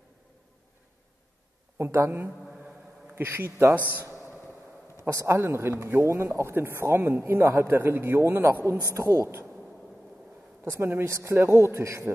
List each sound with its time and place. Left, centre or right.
1.8 s speech: right
5.0 s speech: right
10.7 s speech: right